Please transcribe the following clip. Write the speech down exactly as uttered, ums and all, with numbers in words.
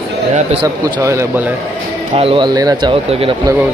यहाँ पे सब कुछ अवेलेबल है। थाल वाल लेना चाहो तो, लेकिन अपने को।